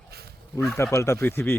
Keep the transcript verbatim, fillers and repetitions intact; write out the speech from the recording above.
উল্টাপাল্টা পৃথিবী।